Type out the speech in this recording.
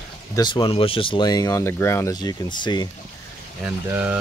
This one was just laying on the ground, as you can see. And